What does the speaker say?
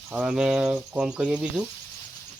હવે અમે કોમ કરીએ બીજું.